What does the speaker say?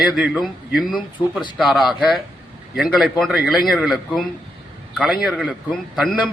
வயதிலும் இன்னும் சூப்பர் ஸ்டாராக எங்களை போன்ற இளைஞர்களுக்கும் கலைஞர்களுக்கும்.